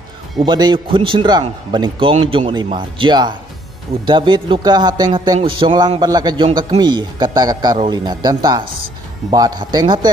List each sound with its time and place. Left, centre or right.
0.5 s a man's voice: centre